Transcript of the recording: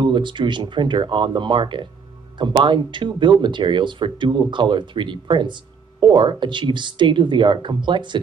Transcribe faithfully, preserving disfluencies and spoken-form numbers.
Dual extrusion printer on the market. Combine two build materials for dual color three D prints, or achieve state-of-the-art complexity.